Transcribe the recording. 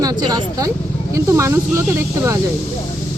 আছে রাস্তায়, কিন্তু মানুষগুলোকে দেখতে পাওয়া যায়নি।